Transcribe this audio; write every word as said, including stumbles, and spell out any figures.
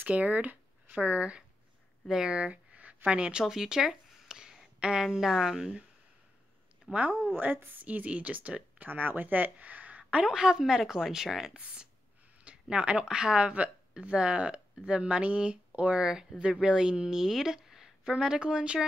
Scared for their financial future. And, um, well, it's easy just to come out with it. I don't have medical insurance. Now, I don't have the, the money or the really need for medical insurance.